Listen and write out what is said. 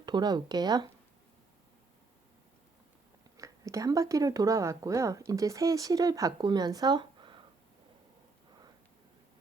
돌아올게요. 이렇게 한 바퀴를 돌아왔고요. 이제 새 실을 바꾸면서.